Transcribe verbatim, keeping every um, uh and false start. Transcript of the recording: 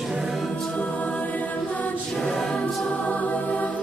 Gentle, gentle.